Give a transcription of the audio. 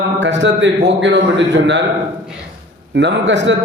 கஷ்டத்தை போக்கினோம் என்று சொன்னால் நம் கஷ்டத்தை.